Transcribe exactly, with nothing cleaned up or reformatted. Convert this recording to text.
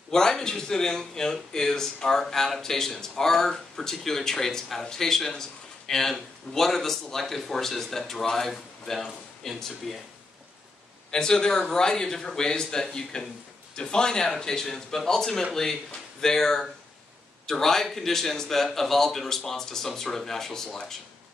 What I'm interested in, in is our adaptations, our particular traits adaptations, and what are the selective forces that drive them into being. And so there are a variety of different ways that you can define adaptations, but ultimately they're derived conditions that evolved in response to some sort of natural selection.